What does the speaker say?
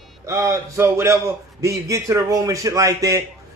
So whatever. Then you get to the room and shit like that.